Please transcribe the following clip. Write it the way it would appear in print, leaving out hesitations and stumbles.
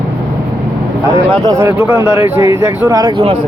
আরে মাদ্রাসার দোকানদার এসে এই যে একজন আরেকজন আছে।